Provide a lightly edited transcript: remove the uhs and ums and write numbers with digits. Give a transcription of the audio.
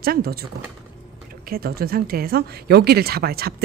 짝 넣어주고 이렇게 넣어준 상태에서 여기를 잡아요.